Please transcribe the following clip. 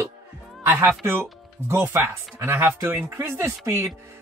I have to go fast and I have to increase the speed.